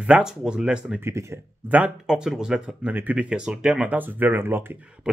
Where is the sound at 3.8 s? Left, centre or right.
Right.